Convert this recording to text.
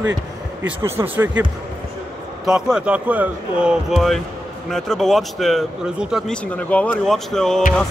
Iskusno svu ekipu. Tako je, ne treba uopšte, rezultat mislim da ne govori uopšte o.